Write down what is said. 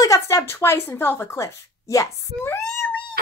Got stabbed twice and fell off a cliff. Yes. Really?